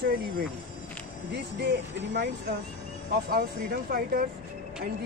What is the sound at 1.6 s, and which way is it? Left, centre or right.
Speech, right.